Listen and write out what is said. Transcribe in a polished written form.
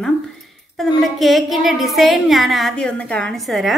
അപ്പം നമ്മുടെ കേക്കിന്റെ ഡിസൈൻ ഞാൻ ആദ്യം ഒന്ന് കാണിച്ചു തരാം.